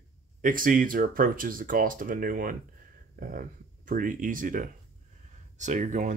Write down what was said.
exceeds or approaches the cost of a new one. Pretty easy to say you're going